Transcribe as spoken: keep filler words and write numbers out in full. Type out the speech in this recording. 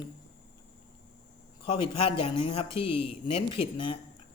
ข้อผิดพลาดอย่างหนึ่งครับที่เน้นผิดนะ